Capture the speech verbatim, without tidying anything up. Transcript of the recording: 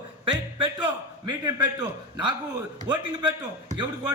పె- పెట్టు, మీటింగ్ పెట్టు, నాకు ఓటింగ్ పెట్టు. ఎవరికి?